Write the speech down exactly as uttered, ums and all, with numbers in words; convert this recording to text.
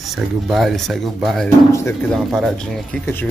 Segue o baile, segue o baile. A gente teve que dar uma paradinha aqui, que eu tive